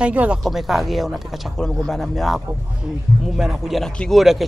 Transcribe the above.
Ingiwa za umekaa gea unapika chakula umegombana na mume wako. Mume anakuja na kigoda.